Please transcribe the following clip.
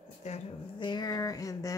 Put that over there, and then